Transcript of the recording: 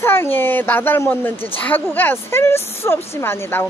세상에 나 닮았는지 자구가 셀 수 없이 많이 나옵니다.